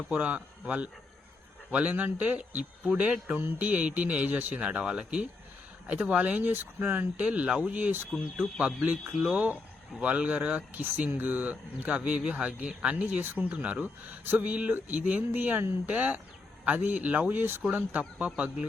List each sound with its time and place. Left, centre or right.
0.2 s speech: right
7.3 s speech: centre